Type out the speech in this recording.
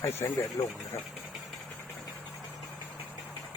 ให้แสงแดดลงนะครับ